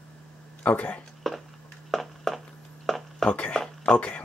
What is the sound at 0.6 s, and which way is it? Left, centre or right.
Speech, left.